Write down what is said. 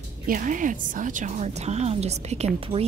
Yeah, I had such a hard time just picking three.